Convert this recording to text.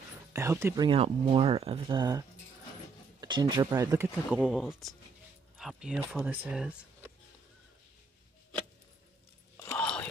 I hope they bring out more of the gingerbread. Look at the gold. How beautiful this is. Oh,